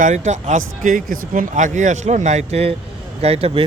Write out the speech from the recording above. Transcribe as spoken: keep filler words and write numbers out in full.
গাড়িটা আজকেই কিছুক্ষণ আগে আসলো, নাইটে গাড়িটা বের।